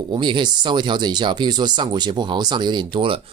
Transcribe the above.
我们也可以稍微调整一下，譬如说上古斜坡好像上的有点多了。